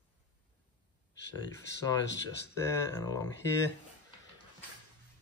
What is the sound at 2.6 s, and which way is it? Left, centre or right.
Speech, centre.